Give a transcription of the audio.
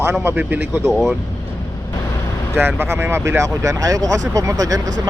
Ano mabibili ko doon. Diyan, baka may mabili ako dyan. Ayaw ko kasi pumunta dyan kasi.